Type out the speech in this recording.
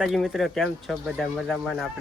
મિત્રો, કેમ છો બધા મજામાં? આપણે.